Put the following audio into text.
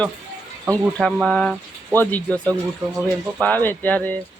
અંગૂઠામાં પહોંચી ગયો છે અંગૂઠો. હવે એમ પપ્પા આવે ત્યારે.